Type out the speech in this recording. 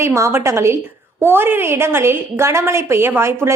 மாவட்டங்களில் ஓரிரு இடங்களில் கனமழை பெய்ய வாய்ப்புள்ளது.